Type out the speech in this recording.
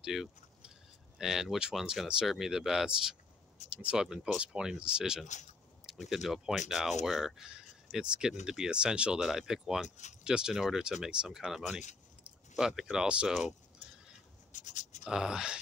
Do and which one's going to serve me the best. And so I've been postponing the decision. We get to a point now where it's getting to be essential that I pick one just in order to make some kind of money. But I could also